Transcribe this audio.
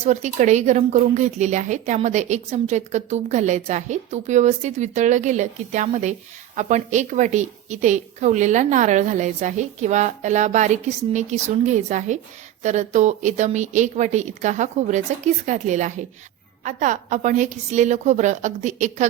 गॅसवरती कढई गरम करून घेतलेली आहे. त्यामध्ये 1 चमचा इतकं तूप घालायचं आहे. तूप व्यवस्थित वितळलं गेलं की त्यामध्ये आपण 1 वाटी इथे खवलेला नारळ घालायचा आहे किंवा त्याला बारीक किसणीने किसून घ्यायचा आहे. तर तो इथं मी 1 वाटी इतका हा खोबऱ्याचा किस घातलेला आहे. आता आपण हे किसलेलं खोबरं अगदी एखाद